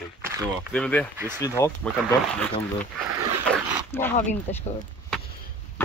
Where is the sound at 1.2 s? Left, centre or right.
Centre.